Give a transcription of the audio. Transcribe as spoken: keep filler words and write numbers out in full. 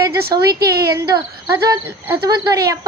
ಸಮಿತಿ ಎಂದು ಹತ್ತೊಂಬತ್ತು ಹತ್ತೊಂಬತ್ತು ನೂರ ಎಪ್ಪತ್ತು.